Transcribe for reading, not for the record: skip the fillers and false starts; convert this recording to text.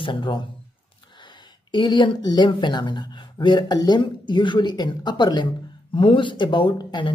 Syndrome. Alien limb phenomena, where a limb, usually an upper limb, moves about and